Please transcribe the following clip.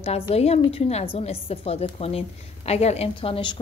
غذایی هم می‌تونین از اون استفاده کنین. اگر امتحانش.